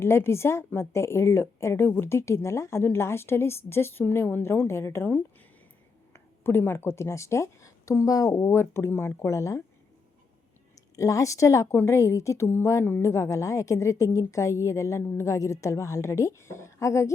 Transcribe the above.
ಕಡಲೆ ಬೀಜ ಮತ್ತು ಎಳ್ಳು ಎರಡು ಹುರಿದಿಟ್ಟಿದ್ನಲ್ಲ, ಅದನ್ನು ಲಾಸ್ಟಲ್ಲಿ ಜಸ್ಟ್ ಸುಮ್ಮನೆ ಒಂದು ರೌಂಡ್ ಎರಡು ರೌಂಡ್ ಪುಡಿ ಮಾಡ್ಕೋತೀನಿ ಅಷ್ಟೇ. ತುಂಬ ಓವರ್ ಪುಡಿ ಮಾಡ್ಕೊಳ್ಳಲ್ಲ. ಲಾಸ್ಟಲ್ಲಿ ಹಾಕ್ಕೊಂಡ್ರೆ ಈ ರೀತಿ ತುಂಬ ನುಣ್ಣಗಾಗಲ್ಲ, ಯಾಕೆಂದರೆ ತೆಂಗಿನಕಾಯಿ ಅದೆಲ್ಲ ನುಣ್ಣಗಾಗಿರುತ್ತಲ್ವ ಆಲ್ರೆಡಿ. ಹಾಗಾಗಿ.